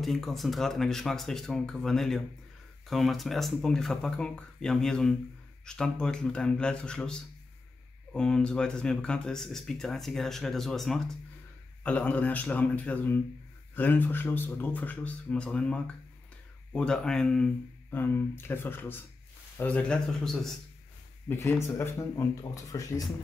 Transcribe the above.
Proteinkonzentrat in der Geschmacksrichtung Vanille. Kommen wir mal zum ersten Punkt, die Verpackung. Wir haben hier so einen Standbeutel mit einem Gleitverschluss. Und soweit es mir bekannt ist, ist Peak der einzige Hersteller, der sowas macht. Alle anderen Hersteller haben entweder so einen Rillenverschluss oder Druckverschluss, wie man es auch nennen mag, oder einen Klettverschluss. Also der Klettverschluss ist bequem zu öffnen und auch zu verschließen.